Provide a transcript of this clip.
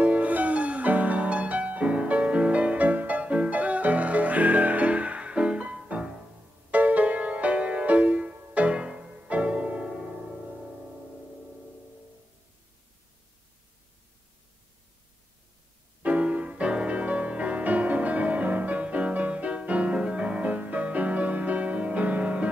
(no speech)